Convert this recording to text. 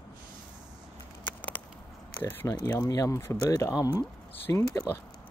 Definite yum yum for bird. Singular.